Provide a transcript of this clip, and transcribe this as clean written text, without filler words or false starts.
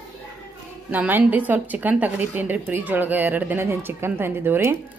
ನಮ್ಮ ಮನೆ ಸ್ವಲ್ಪ ಚಿಕನ್ ತೆಗ್ದಿಟ್ಟೀನಿ ರೀ ಫ್ರಿಜ್ ಒಳಗೆ. 2 ದಿನದ ಚಿಕನ್ ತಂದಿದ್ದೆವು ರೀ.